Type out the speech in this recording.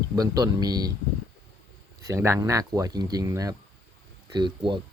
เบื้องต้นมี เสียงดังน่ากลัวจริง ๆ นะครับ คือกลัว